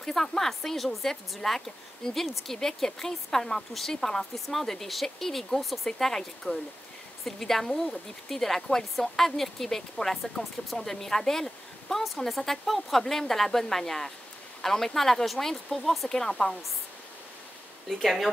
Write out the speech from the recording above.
Présentement à Saint-Joseph-du-Lac, une ville du Québec qui est principalement touchée par l'enfouissement de déchets illégaux sur ses terres agricoles. Sylvie D'Amours, députée de la coalition Avenir Québec pour la circonscription de Mirabel, pense qu'on ne s'attaque pas au problème de la bonne manière. Allons maintenant la rejoindre pour voir ce qu'elle en pense. Les camions.